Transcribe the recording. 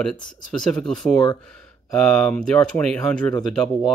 But it's specifically for the R2800 or the double